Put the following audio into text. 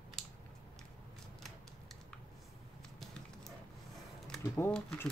그리고